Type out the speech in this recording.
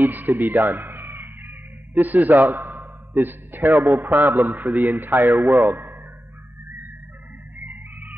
Needs to be done. This is this terrible problem for the entire world.